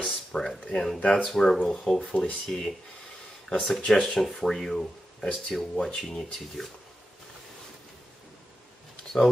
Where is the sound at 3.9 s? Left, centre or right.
Centre.